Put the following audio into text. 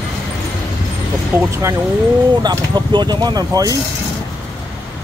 កពូតឆ្ងាញ់អូដាក់ប្រភពយកចឹងមកណាផុយ។